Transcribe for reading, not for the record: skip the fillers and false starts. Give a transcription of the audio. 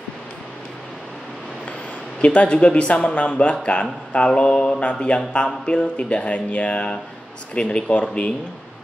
Kita juga bisa menambahkan kalau nanti yang tampil tidak hanya screen recording.